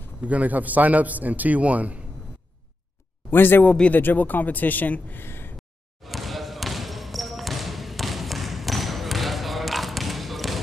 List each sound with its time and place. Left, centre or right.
0.2 s a man's voice: right
3.3 s speech: left
3.6 s speech: centre
3.9 s speech: left
5.2 s a sound: left
6.0 s basketball bounce: centre